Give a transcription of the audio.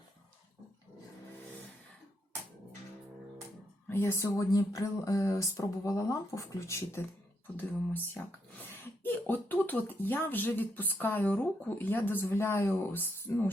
Я сьогодні спробувала лампу включити, подивимось як. І отут от я вже відпускаю руку, і я дозволяю, ну,